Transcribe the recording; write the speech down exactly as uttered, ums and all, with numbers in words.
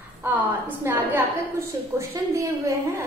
आ, इसमें आगे आपके कुछ क्वेश्चन दिए हुए हैं।